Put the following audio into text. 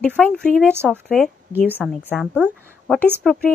Define freeware software, give some example. What is proprietary?